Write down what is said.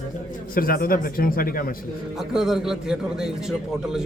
Sir, जाता जाता प्रेक्षकांसाठी काय म्हणशील? 11 तारखेला थिएटरमध्ये इन्स्टिट्यूट ऑफ.